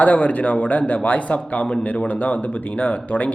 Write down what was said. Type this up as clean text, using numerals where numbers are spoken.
ஆதவ் அர்ஜுனாவோட அந்த voice of common நிறுவனம் தான் வந்து பார்த்தீங்கன்னா தொடங்கி.